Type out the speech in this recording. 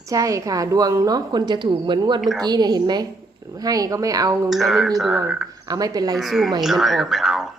ใช่ค่ะ ดวงเนาะคนจะถูกเหมือนงวดเมื่อกี้เนี่ยเห็นไหม ให้ก็ไม่เอาเงินไม่มีดวง เอาไม่เป็นไรสู้ใหม่มันออก ไม่เอา